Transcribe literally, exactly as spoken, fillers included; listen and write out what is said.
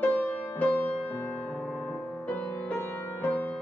(no speech)